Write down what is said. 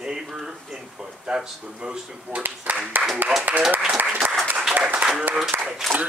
Neighbor input, that's the most important thing. You grew up there, that's your